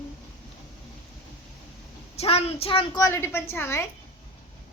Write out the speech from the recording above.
छान छान, क्वालिटी पण छान आहे.